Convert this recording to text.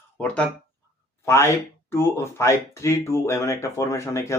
অর্থাৎ 5-2-5-3-2 এমন একটা ফরমেশনে।